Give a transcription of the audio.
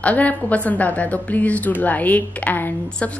अगर आपको पसंद आता है तो please do like and subscribe.